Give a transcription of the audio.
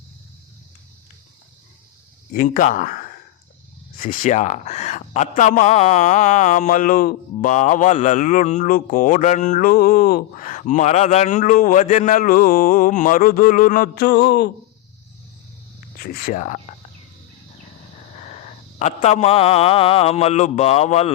ఇంకా శిష్య, అత్తమామలు బావలల్లుండ్లు కోడండ్లు మరదండ్లు వదినలు మరుదులు నొచ్చు. శిష్య, అత్తమామలు బావలు.